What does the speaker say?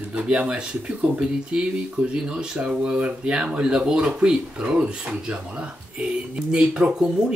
Dobbiamo essere più competitivi, così noi salvaguardiamo il lavoro qui, però lo distruggiamo là. E nei procomuni